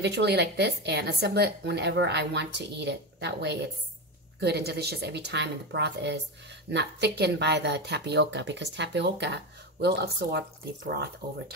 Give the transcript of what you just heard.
Individually like this and assemble it whenever I want to eat it. That way it's good and delicious every time, and the broth is not thickened by the tapioca, because tapioca will absorb the broth over time.